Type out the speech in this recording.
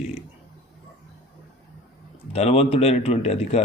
ధనవంతుడైనటువంటి అధికారి.